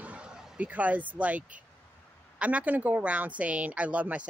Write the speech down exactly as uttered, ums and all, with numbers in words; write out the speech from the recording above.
Because, like, I'm not gonna go around saying I love myself.